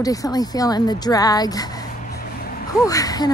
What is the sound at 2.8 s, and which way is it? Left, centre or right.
Speech, centre.